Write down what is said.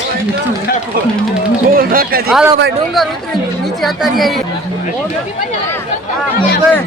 હાલો ભાઈ, ડુંગર ઉતરી નીચે ઉતારી.